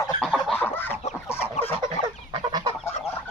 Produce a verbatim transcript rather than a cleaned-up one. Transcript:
(no speech)